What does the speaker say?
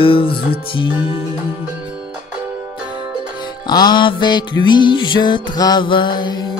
Outils. Avec lui je travaille.